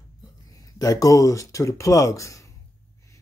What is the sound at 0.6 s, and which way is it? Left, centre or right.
Speech, left.